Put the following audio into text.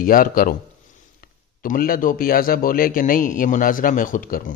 तैयार करो। तो मुल्ला दो प्याज़ा बोले कि नहीं, ये मुनाजरा मैं ख़ुद करूँ।